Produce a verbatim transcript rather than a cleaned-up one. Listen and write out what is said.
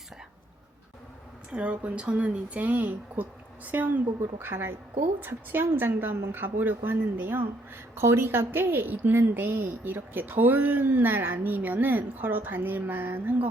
여러분, 저는 이제 곧 수영복으로 갈아입고 수영장도 한번 가보려고 하는데요. 거리가 꽤 있는데 이렇게 더운 날 아니면은 걸어 다닐만 한 것.